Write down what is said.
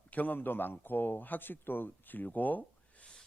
경험도 많고 학식도 길고.